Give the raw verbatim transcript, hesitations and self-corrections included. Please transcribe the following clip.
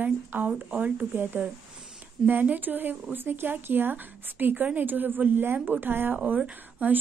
Went out altogether. मैंने जो है, उसने क्या किया, स्पीकर ने जो है वो लैम्प उठाया और।